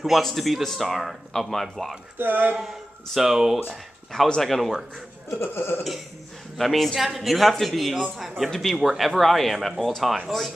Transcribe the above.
Who wants to be the star of my vlog? Deb. So, how is that going to work? That means you have to be wherever I am at all times.